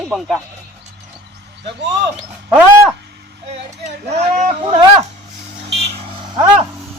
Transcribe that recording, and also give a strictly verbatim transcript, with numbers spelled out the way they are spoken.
બંકા. જગુ. હા, લે, કોણ? હા હા.